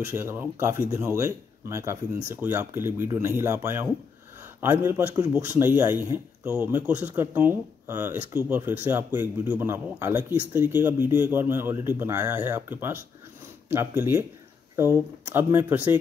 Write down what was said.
Share कर रहा हूँ। काफ़ी दिन हो गए, मैं काफ़ी दिन से कोई आपके लिए वीडियो नहीं ला पाया हूँ। आज मेरे पास कुछ बुक्स नई आई हैं, तो मैं कोशिश करता हूँ इसके ऊपर फिर से आपको एक वीडियो बना पाऊँ। हालांकि इस तरीके का वीडियो एक बार मैं ऑलरेडी बनाया है आपके पास, आपके लिए, तो अब मैं फिर से।